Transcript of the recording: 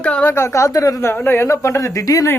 அதான் காத்துட்டு இருந்தேன். ஆனா என்ன பண்றது, திடீர்னு.